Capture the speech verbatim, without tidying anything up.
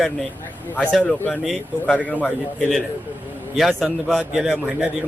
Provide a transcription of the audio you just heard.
नाही, अशा लोकांनी तो कार्यक्रम आयोजित केलेला आहे. या संदर्भात गेल्या महिन्या दीड.